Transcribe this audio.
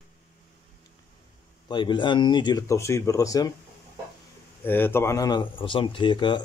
طيب الآن نيجي للتوصيل بالرسم. طبعا أنا رسمت هيك.